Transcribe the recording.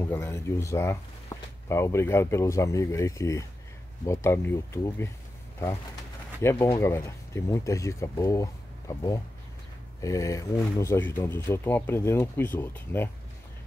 Galera, de usar, tá? Obrigado pelos amigos aí que botaram no YouTube, tá? E é bom, galera, tem muitas dicas boas, tá bom? Uns nos ajudando os outros, um aprendendo com os outros, né?